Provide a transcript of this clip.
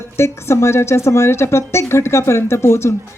प्रत्येक समाजाच्या प्रत्येक घटकापर्यंत पोहोचून.